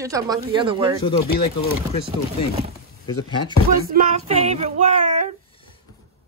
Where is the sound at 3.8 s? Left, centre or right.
Right.